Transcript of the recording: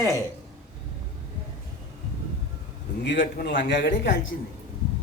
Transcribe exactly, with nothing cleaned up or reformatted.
లుంగి కట్టుకున్న లంగాగడే కాల్చింది.